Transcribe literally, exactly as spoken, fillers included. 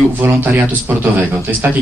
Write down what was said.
Wolontariatu sportowego. To jest taki